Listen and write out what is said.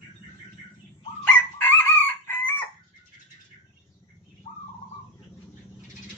(no speech)